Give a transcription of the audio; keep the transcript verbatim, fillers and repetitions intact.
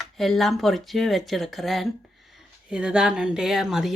எல்லாம் பொரித்து வச்சிருக்கிறேன். இதுதான் இன்றைய மதிய.